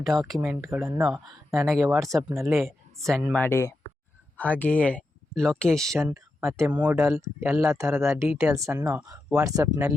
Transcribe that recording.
ಡಾಕ್ಯುಮೆಂಟ್ಗಳನ್ನು ನನಗೆ ವಾಟ್ಸಪ್ನಲ್ಲಿ ಸೆಂಡ್ ಮಾಡಿ. ಹಾಗೆಯೇ ಲೊಕೇಶನ್ ಮತ್ತು ಮಾಡಲ್ ಎಲ್ಲ ಥರದ ಡೀಟೇಲ್ಸನ್ನು ವಾಟ್ಸಪ್ನಲ್ಲಿ.